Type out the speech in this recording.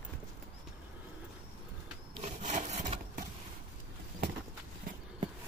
(no speech)